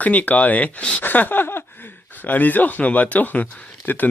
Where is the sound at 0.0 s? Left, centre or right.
Left.